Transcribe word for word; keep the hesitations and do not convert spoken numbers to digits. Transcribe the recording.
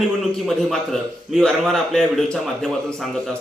निवडणुकीमध्ये मात्र मी वारंवार आपल्या या व्हिडिओच्या माध्यमातून सांगत असतो.